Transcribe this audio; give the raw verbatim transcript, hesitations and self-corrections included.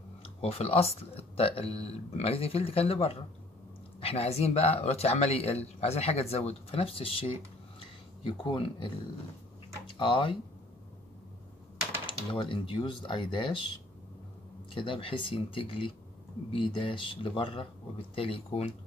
هو في الأصل ال magnetic field كان لبره، إحنا عايزين بقى دلوقتي عمال يقل، عايزين حاجة تزوده. فنفس الشيء يكون ال I اللي هو ال induced I dash كده، بحيث ينتج لي B dash لبره، وبالتالي يكون.